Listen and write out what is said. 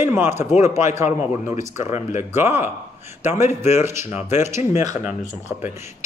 Այն մարդը, որը պայքարում է, որ նորից Կրեմլը գա, դա մեր վերջն է, վերջին մեխն են ուզում խփեն։